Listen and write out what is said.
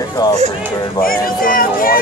Kickoff return by Antonio White.